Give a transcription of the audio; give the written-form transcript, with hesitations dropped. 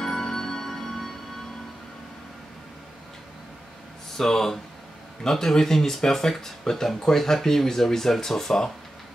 So not everything is perfect, but I'm quite happy with the result so far.